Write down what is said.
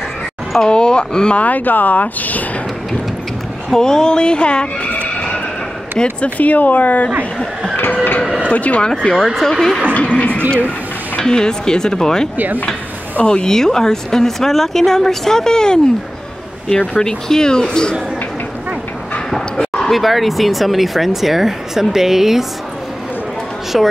Oh my gosh. Holy heck. It's a fjord. Would you want a fjord, Sophie? He's cute. He is cute. Is it a boy? Yeah. Oh, you are, and it's my lucky number 7. You're pretty cute. Hi. We've already seen so many friends here. Some bays. Short.